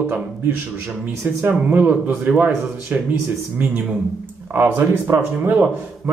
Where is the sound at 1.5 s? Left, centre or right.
Right.